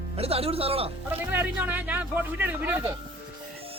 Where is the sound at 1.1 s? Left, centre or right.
Centre.